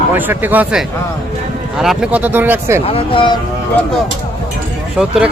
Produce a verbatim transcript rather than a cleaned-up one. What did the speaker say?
পঁয়ষট্টি আছে। আর আপনি কত ধরে রাখছেন? সত্তরের।